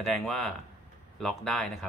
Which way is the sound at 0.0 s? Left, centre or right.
Centre.